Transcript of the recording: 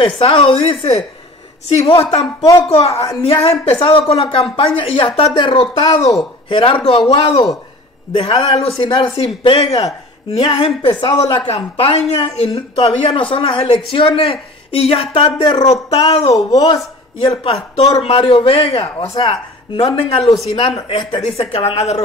Empezado, dice. Si vos tampoco ni has empezado con la campaña y ya estás derrotado, Gerardo Aguado, deja de alucinar sin pega. Ni has empezado la campaña y todavía no son las elecciones y ya estás derrotado, vos y el pastor Mario Vega. O sea, no anden alucinando. Este dice que van a derrotar.